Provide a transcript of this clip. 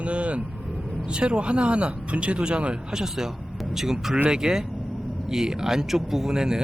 새로 하나하나 분체 도장을 하셨어요. 지금 블랙에 이 안쪽 부분에는.